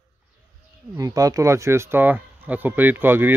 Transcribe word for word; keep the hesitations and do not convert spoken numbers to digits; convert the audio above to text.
În patul acesta, acoperit cu agril,